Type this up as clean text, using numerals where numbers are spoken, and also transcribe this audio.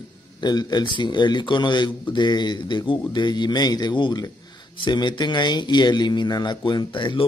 El icono de Gmail, de Google. Se meten ahí y eliminan la cuenta. Es lo